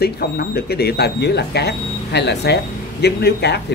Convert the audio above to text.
Tiến không nắm được cái địa tầng dưới là cát hay là sét, nhưng nếu cát thì.